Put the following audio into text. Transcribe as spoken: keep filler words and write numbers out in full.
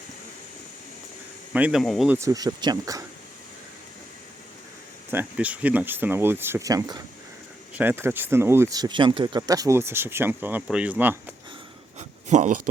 Ми йдемо вулицею Шевченка. Це пішохідна частина вулиці Шевченка. Ще є така частина вулиці Шевченка, яка теж вулиця Шевченка, вона проїзна. Мало хто.